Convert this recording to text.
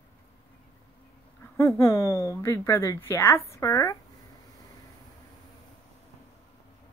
Oh, big brother Jasper.